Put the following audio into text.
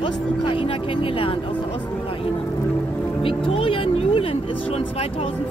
Ostukrainer kennengelernt, aus der Ostukraine. Victoria Nuland ist schon 2000.